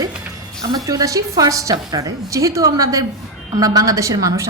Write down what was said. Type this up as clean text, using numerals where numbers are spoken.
আমরা চলে আসি ফার্স্ট চ্যাপ্টারে। যেহেতু আমরা বাংলাদেশের মানুষ।